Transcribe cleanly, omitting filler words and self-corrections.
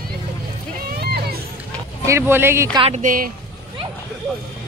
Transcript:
फिर बोलेगी काट दे।